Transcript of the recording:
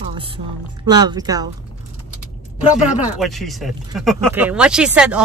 Awesome. Love, ikaw. Bra, bra, bra. What she said. Okay, what she said.